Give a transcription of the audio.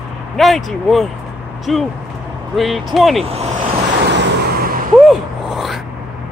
19, 1, 2, 3, 20. Woo!